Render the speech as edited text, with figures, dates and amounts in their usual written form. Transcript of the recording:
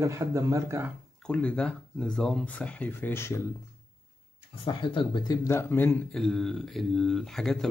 لحد ما ارجع. كل ده نظام صحي فاشل. صحتك بتبدأ من الحاجات.